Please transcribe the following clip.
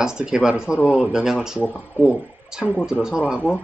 Rust 개발을 서로 영향을 주고받고 참고들을 서로 하고.